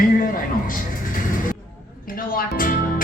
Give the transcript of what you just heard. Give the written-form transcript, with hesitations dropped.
PVR INOX. You know what?